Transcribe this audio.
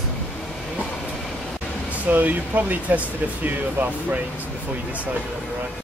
So you've probably tested a few of our frames before you decided on the racket.